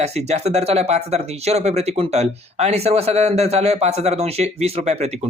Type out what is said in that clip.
जास्तीत जास्त दर चालू आहे 5300 रुपये प्रति क्विंटल आणि सर्वसाधारण दर चालू आहे 5220 रुपये प्रति क्विंटल.